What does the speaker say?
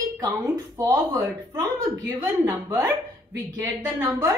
We count forward from a given number, we get the number.